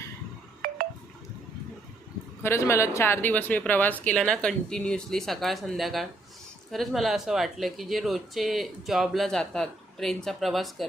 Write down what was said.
खरंच मला 4 दिवस मी प्रवास केला ना कंटिन्युअसली, सकाळ संध्याकाळ, खरंच मला असं वाटलं की जे रोजचे जॉबला जातात, ट्रेनचा प्रवास.